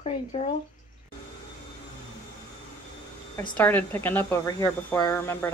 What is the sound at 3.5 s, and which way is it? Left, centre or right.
Speech, centre.